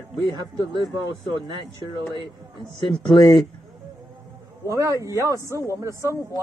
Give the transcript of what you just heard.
We have to live also naturally and simply. 我们也要使我们的生活。